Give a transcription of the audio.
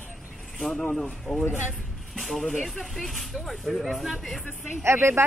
No. Over there. Over there. It's a big store, dude. It's not. It's the same thing. Everybody.